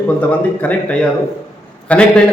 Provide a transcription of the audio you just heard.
కొంతమంది కనెక్ట్ అయ్యారు. కనెక్ట్ అయిన.